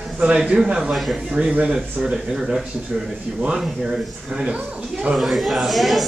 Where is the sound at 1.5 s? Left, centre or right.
Right.